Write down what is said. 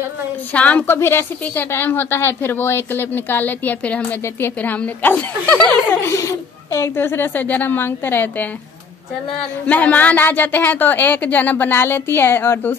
शाम को भी रेसिपी का टाइम होता है, फिर वो एक क्लिप निकाल लेती है, फिर हमें देती है, फिर हम निकाल एक दूसरे से जरा मांगते रहते हैं। चलो मेहमान आ जाते हैं तो एक जना बना लेती है और दूसरा।